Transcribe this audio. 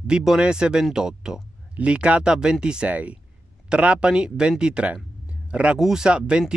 Vibonese 28, Licata 26, Trapani 23, Ragusa 22.